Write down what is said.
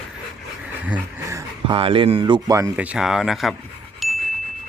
พาเล่นลูกบอลแต่เช้านะครับ